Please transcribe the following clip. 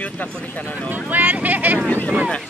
Mute ako ni tanan, no? Pwede. Mute naman na.